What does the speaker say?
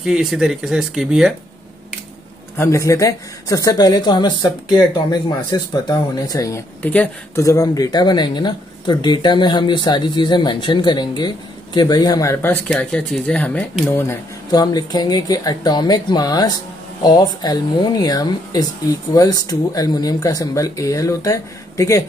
इसी तरीके से इसकी भी है, हम लिख लेते हैं। सबसे पहले तो हमें सबके एटॉमिक मासेस पता होने चाहिए, ठीक है। तो जब हम डेटा बनाएंगे ना, तो डेटा में हम ये सारी चीजें मेंशन करेंगे कि भाई हमारे पास क्या क्या चीजें हमें नोन है। तो हम लिखेंगे कि atomic mass of aluminium is equals to, aluminium का सिंबल Al होता है, ठीक है।